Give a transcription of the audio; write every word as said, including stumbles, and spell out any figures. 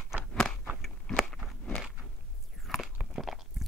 (no speech)